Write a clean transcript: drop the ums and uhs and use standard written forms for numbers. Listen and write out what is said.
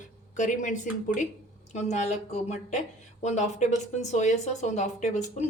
ಕರಿಮೆಣಸಿನ ಪುಡಿ, ಒಂದು 4 ಮೊಟ್ಟೆ, ಒಂದು half table spoon soya sauce, ಒಂದು half table spoon.